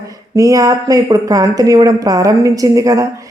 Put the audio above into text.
నీ ఆత్మ ఇప్పుడు కాంతినివ్వడం ప్రారంభించింది కదా.